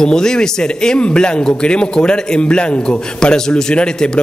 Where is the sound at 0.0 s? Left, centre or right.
Centre.